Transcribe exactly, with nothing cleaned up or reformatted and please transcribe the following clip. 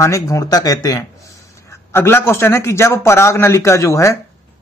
भ्रूणता कहते हैं। अगला क्वेश्चन है कि जब पराग नलिका जो है।